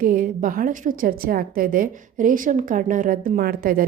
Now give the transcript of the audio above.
ಬಹಳಷ್ಟು ಚರ್ಚೆ ಆಗ್ತಾ ಇದೆ. ರೇಷನ್ ಕಾರ್ಡ್ನ ರದ್ದು ಮಾಡ್ತಾ ಇದ್ದಾರೆ.